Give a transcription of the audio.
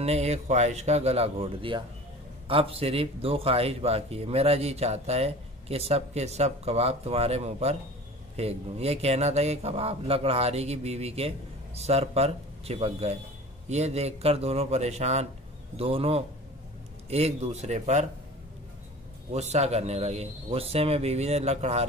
ने एक ख्वाहिश का गला घोट दिया। अब सिर्फ दो ख्वाहिश बाकी है। मेरा जी चाहता है कि सब के सब कबाब तुम्हारे मुंह पर फेंक दूं। ये कहना था कि कबाब लकड़हारे की बीवी के सर पर चिपक गए। ये देखकर दोनों परेशान, दोनों एक दूसरे पर गुस्सा करने लगे। गुस्से में बीवी ने लकड़हारे।